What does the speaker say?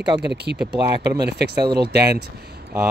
I'm going to keep it black, but I'm going to fix that little dent.